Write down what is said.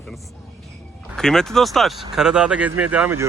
Kıymetli dostlar, Karadağ'da gezmeye devam ediyoruz.